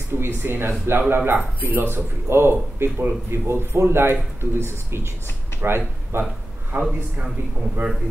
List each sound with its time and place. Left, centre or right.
0.1 s a man's voice: right
5.6 s a man's voice: right
6.7 s a man's voice: right